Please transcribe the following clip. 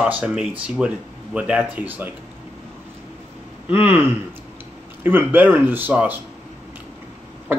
Sauce I made. See what that tastes like. Even better in the sauce. I